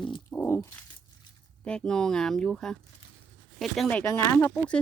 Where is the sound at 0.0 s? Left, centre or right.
Centre.